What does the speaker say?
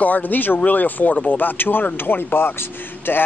Guard, and these are really affordable, about 220 bucks to add.